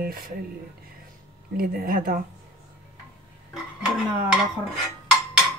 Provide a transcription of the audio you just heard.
اللي هذا، درنا الآخر.